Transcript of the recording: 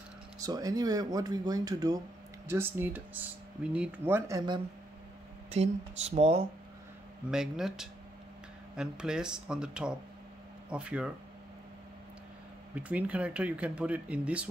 So anyway, what we're going to do, we need 1 mm thin small magnet and place on the top of your between connector. You can put it in this.